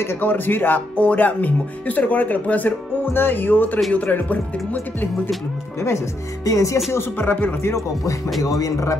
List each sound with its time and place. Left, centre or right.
0.0 s speech: left
6.4 s speech: left
6.9 s speech: left
7.7 s speech: left